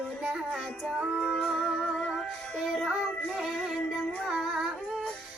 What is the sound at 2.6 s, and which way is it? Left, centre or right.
Music, centre.